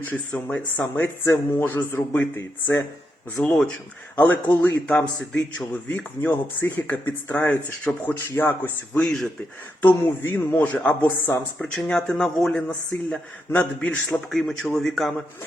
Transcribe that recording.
Самець це може зробити, і це злочин. Але коли там сидить чоловік, в нього психіка підстраюється, щоб хоч якось вижити. Тому він може або сам спричиняти на волі насилля над більш слабкими чоловіками,